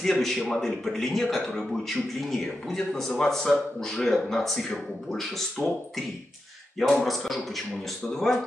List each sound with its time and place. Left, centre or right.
0.0 s a man's voice: centre